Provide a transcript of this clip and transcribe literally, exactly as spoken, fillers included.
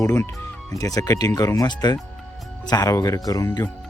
सोडून आणि त्याचं कटिंग करून मस्त चारा वगैरे करून घेऊ.